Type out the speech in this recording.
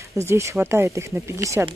Здесь хватает их на 50.